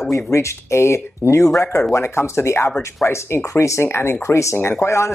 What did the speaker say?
We've reached a new record when it comes to the average price increasing and increasing. And quite honestly,